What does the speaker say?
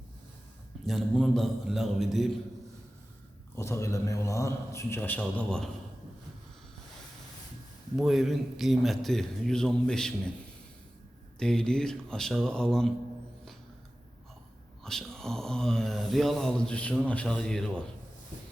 Yəni bunu da ləğv edib otaq eləmək olar. Çünki aşağıda var. Bu evin qiyməti 115 min deyilir. Aşağı alan real alıcı üçün aşağı yeri var.